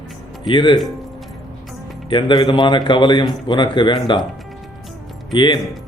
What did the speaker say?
இரு, எந்த விதமான கவலையும் உனக்கு வேண்டாம். ஏன்?